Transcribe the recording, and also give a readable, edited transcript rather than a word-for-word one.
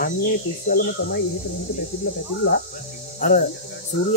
අන්නේ පුස්වලම තමයි එහෙට මෙහෙට පැතිරලා පැතිරලා අර සූර්ය.